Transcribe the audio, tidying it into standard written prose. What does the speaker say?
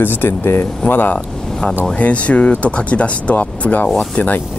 時点でまだ編集と書き出しとアップが終わってないんで。